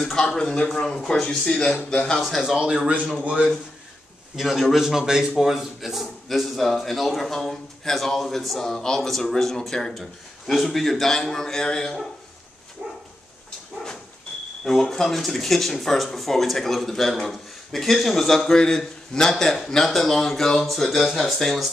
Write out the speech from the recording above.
The carpet in the living room, of course, you see that the house has all the original wood, you know, the original baseboards. This is an older home, has all of its original character. This would be your dining room area. And we'll come into the kitchen first before we take a look at the bedrooms. The kitchen was upgraded not that long ago, so it does have stainless